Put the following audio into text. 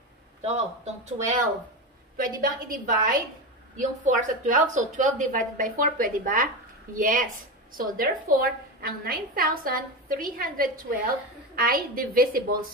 Ito, itong 12. Pwede bang i-divide yung 4 sa 12? So, 12 divided by 4, pwede ba? Yes. So, therefore, ang 9,312 ay divisible.